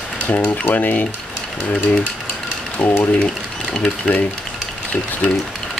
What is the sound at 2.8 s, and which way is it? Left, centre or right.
Speech, left.